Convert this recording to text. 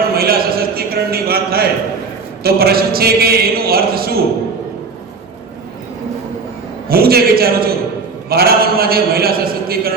મહિલા સશક્તિકરણની વાત થાય તો પ્રશ્ન છે કે એનું અર્થ શું? હું જે વિચારું છું, મારા મનમાં જે મહિલા સશક્તિકરણ.